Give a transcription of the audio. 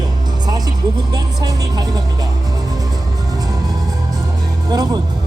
45분간 사용이 가능합니다. 여러분,